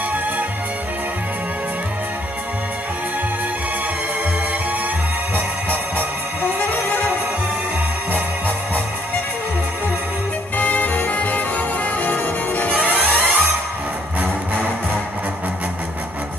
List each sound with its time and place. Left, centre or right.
6.4 s music: left
10.6 s music: left
12.7 s music: right